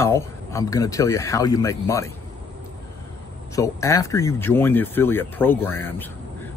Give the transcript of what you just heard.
Now, I'm going to tell you how you make money. So after you've joined the affiliate programs,